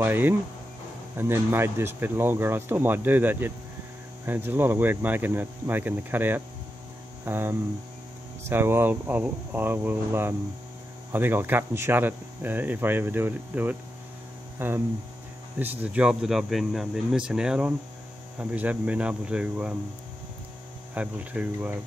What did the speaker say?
Way in, and then made this bit longer. And I still might do that yet. And it's a lot of work making the cutout. So I think I'll cut and shut it if I ever do it. This is a job that I've been missing out on because I haven't been able to.